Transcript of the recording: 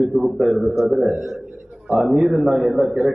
ತುಳುಕ್ತಾ ಇರಬೇಕಾದ್ರೆ ಆ ನೀರನ್ನ ಎಲ್ಲ ಕೆರೆ.